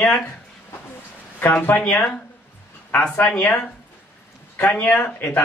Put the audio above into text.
Kanpaina, azaña, kaina eta.